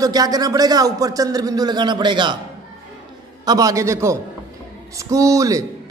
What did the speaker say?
तो क्या करना पड़ेगा? ऊपर चंद्र बिंदु लगाना पड़ेगा। अब आगे देखो, स्कूल।